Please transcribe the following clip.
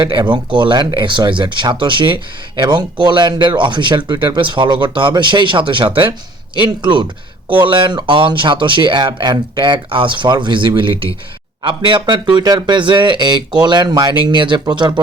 এবং কোল্যান্ড XYZ। Satoshi এবং কোল্যান্ডের official Twitter page follow করতে হবে। সেই সাথে সাথে include Coland on Satoshi app and tag us for visibility. আপনি আপনার টুইটার পেজে এই কোল্যান্ড মাইনিং নিয়ে যে প্রচার